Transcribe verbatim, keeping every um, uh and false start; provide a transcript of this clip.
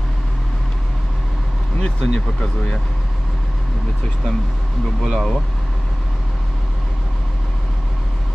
Nic to nie pokazuje, żeby coś tam go bolało.